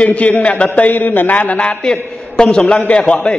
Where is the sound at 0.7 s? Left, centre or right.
Left.